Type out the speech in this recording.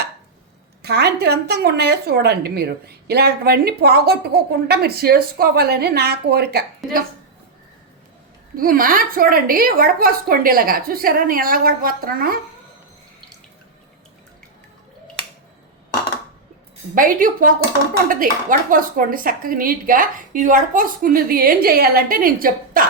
కాంతివంతంగా ఉన్నాయో చూడండి మీరు. ఇలాంటివన్నీ పోగొట్టుకోకుండా మీరు చేసుకోవాలని నా కోరిక. ఇదిగోమా చూడండి, వడపోసుకోండి ఇలాగా. చూసారా నేను ఎలా వడపోతున్నాను? బయటికి పోకోకుండా ఉంటుంది. వడపోసుకోండి చక్కగా నీట్గా. ఇది వడపోసుకునేది ఏం చేయాలంటే నేను చెప్తా.